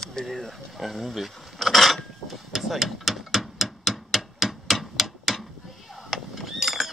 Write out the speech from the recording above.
Beleza. Vamos ver. Vai sair.